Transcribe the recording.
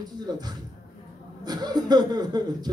찢으려다 그래.